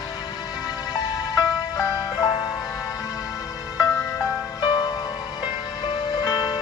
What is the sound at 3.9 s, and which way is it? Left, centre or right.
Music, left.